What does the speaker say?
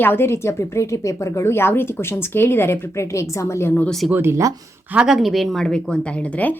ಯಾವುದೇ ರೀತಿಯ ಪ್ರಿಪ್ರೇಟರಿ ಪೇಪರ್ಗಳು ಯಾವ ರೀತಿ ಕ್ವಶನ್ಸ್ ಕೇಳಿದ್ದಾರೆ ಪ್ರಿಪ್ರೇಟರಿ ಎಕ್ಸಾಮಲ್ಲಿ ಅನ್ನೋದು ಸಿಗೋದಿಲ್ಲ. ಹಾಗಾಗಿ ನೀವೇನು ಮಾಡಬೇಕು ಅಂತ ಹೇಳಿದ್ರೆ,